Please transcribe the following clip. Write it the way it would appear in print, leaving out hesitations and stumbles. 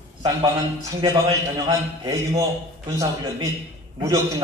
쌍방은 상대방을 겨냥한 대규모 군사훈련 및 무력.